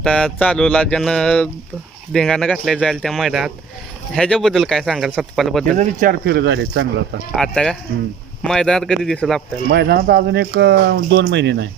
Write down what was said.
आता चालूला ज्यानं धिंगाणं घातल्या जाईल त्या मैदानात, ह्याच्याबद्दल काय सांगाल सतपालबद्दल? त्याचा विचार फिर झाले चांगला आता. आता का मैदानात कधी दिसेल आपल्याला? मैदानात अजून एक 2 महिने नाही.